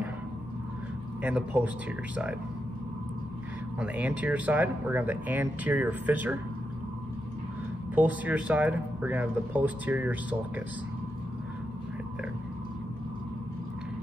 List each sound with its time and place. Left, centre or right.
1.2 s speech: centre
3.8 s speech: centre
7.9 s speech: centre